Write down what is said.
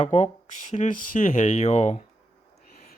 가곡 실시해요.